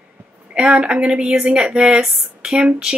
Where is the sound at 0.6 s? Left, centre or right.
Right.